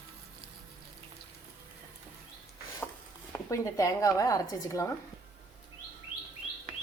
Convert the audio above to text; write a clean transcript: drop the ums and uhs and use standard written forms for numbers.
இப்போ இந்த தேங்காவை அரைச்சி வச்சுக்கலாம்.